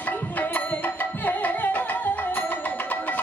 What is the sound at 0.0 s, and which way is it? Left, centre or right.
Music, left.